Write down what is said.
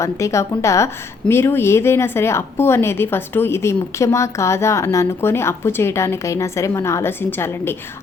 అంతేకాకుండా మీరు ఏదైనా సరే అప్పు అనేది ఫస్ట్ ఇది ముఖ్యమా కాదా అని అనుకొని అప్పు చేయడానికైనా సరే మనం ఆలోచించాలండి.